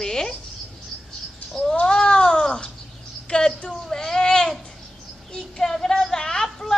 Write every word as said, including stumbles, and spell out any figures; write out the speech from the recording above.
Bé? Oh, que tovet! I que agradable!